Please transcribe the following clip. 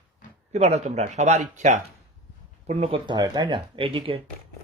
কি বলো তোমরা? সবার ইচ্ছা পূর্ণ করতে হয়, তাই না? এইদিকে।